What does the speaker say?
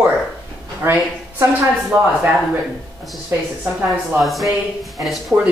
All right? Sometimes the law is badly written. Let's just face it. Sometimes the law is vague and it's poorly